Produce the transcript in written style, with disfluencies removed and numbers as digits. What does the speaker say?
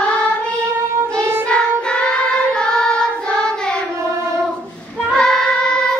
Dziś nam narodzonemu.